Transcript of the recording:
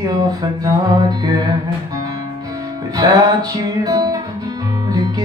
Of another girl without you to.